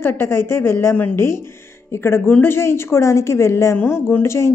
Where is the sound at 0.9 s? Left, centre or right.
Left.